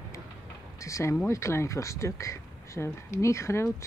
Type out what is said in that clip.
Ze zijn mooi klein van stuk. Ze zijn niet groot.